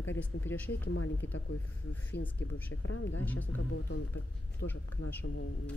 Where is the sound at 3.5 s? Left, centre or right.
Left.